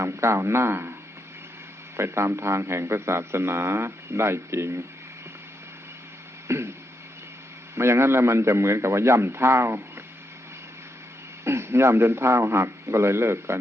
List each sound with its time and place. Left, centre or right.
0.0 s a man's voice: right
2.0 s a man's voice: right
6.5 s a man's voice: right
7.8 s a man's voice: right
11.4 s a man's voice: right